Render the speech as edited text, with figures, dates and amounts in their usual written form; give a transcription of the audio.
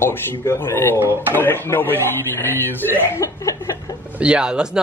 Oh, she got. Oh, nobody eating these. Yeah, let's not.